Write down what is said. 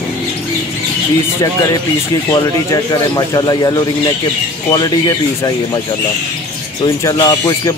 Piece check करें, piece की quality check करें माशाल्लाह। Yellow ring neck के क्वालिटी के पीस हैं ये माशाल्लाह। तो इंशाल्लाह आपको इसके।